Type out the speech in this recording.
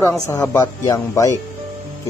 Sahabat yang baik.